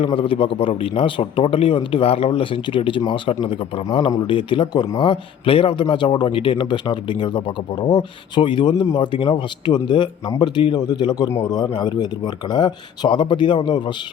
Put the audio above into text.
அதை பற்றி பார்க்க போகிறோம் அப்படின்னா, ஸோ டோட்டலி வந்துட்டு வேறு லெவலில் செஞ்சுரி அடித்து மாஸ் காட்டினதுக்கப்புறமா நம்மளுடைய Tilak Verma player of the match award வாங்கிட்டு என்ன பேசினார் அப்படிங்கிறத பார்க்க போகிறோம். ஸோ இது வந்து பார்த்தீங்கன்னா ஃபஸ்ட்டு வந்து நம்பர் 3ல் வந்து திலக் வர்மா வருவார், நான் எதிர்பார்க்கல. ஸோ அதை பற்றி தான் வந்து அவர் ஃபஸ்ட்.